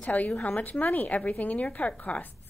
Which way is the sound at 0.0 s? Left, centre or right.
Left.